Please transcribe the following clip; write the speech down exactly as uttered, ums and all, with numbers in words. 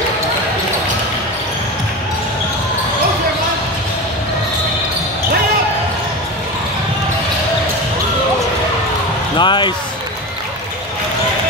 Nice.